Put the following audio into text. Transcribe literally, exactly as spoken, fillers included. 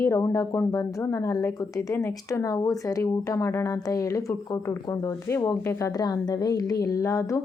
Round ಹಾಕೊಂಡು ಬಂದರು. ನಾನು ಅಲ್ಲೇ ಕೂತಿದ್ದೆ. ನೆಕ್ಸ್ಟು ನಾವು ಸರಿ ಊಟ ಮಾಡೋಣ ಅಂತ ಹೇಳಿ ಫುಡ್ ಕೋರ್ಟ್ ಹುಡ್ಕೊಂಡು ಹೋದ್ವಿ. ಹೋಗ್ಬೇಕಾದ್ರೆ ಅಂದವೇ ಇಲ್ಲಿ ಎಲ್ಲದು.